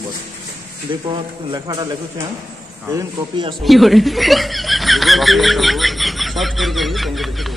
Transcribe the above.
ଦୁଇ ପଦ ଲେଖାଟା ଲେଖୁଛେଁ। ଏଦିନ କପି ଆସୁ। ଗୁଗଲ ସର୍ଚ୍ଚ କରି କରି ତମକୁ ଦେଖେଇଦେବି।